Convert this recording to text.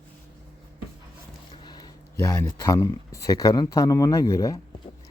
Yani tanım, Sekar'ın tanımına göre.